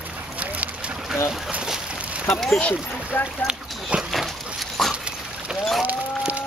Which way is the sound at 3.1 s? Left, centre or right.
Left.